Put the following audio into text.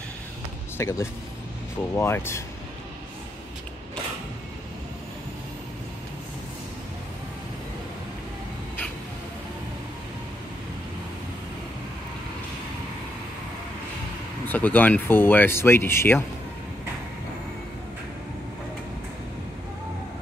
Let's take a lift for white. Looks like we're going for Swedish here.